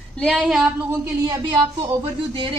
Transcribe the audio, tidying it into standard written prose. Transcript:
ले आए हैं आप लोगों के लिए। अभी आपको ओवरव्यू दे रहे।